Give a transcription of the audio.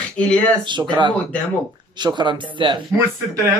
الياس. شكرا. دعموه دعموه. شكرا بزاف. مول 6 دراهم.